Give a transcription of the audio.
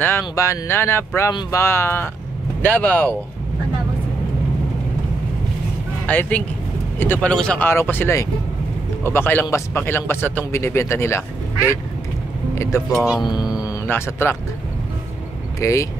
Ng banana from Davao. I think ito pa nung isang araw pa sila eh. O baka ilang bus, pang ilang bus na itong binibenta nila. Okay? Ito pong nasa truck. Okay?